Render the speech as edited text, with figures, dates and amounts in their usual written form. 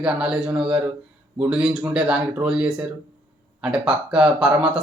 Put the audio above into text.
అన్నా లెజ్నెవా గారు గుండు గీయించుకుంటే దానికి ట్రోల్ చేశారు. అంటే పక్క పరమత.